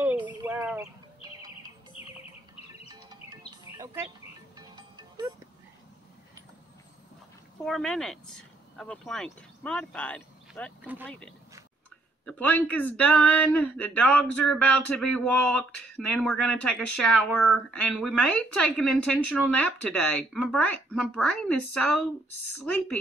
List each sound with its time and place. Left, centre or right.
0.0 s bird: centre
2.9 s music: centre
7.6 s speech: centre
12.3 s speech: centre
21.5 s a woman's voice: left
22.6 s speech: centre